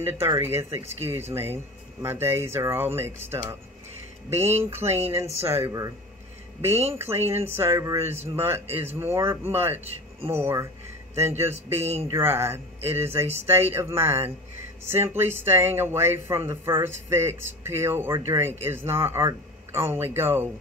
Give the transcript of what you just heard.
The 30th, excuse me. My days are all mixed up. Being clean and sober. Being clean and sober is much more than just being dry. It is a state of mind. Simply staying away from the first fix, pill, or drink is not our only goal.